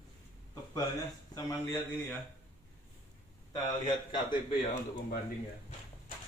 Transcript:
Tebalnya sama lihat ini ya. Kita lihat KTP ya untuk pembanding ya.